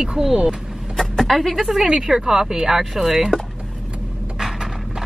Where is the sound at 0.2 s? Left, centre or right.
Centre.